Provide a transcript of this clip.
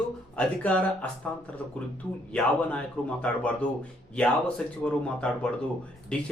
ಅಧಿಕಾರ ಹಸ್ತಾಂತರದ ಕುರಿತು ಯಾವ ನಾಯಕರು ಮಾತಾಡಬಾರ್ದು, ಯಾವ ಸಚಿವರು ಮಾತಾಡಬಾರ್ದು. ಡಿ.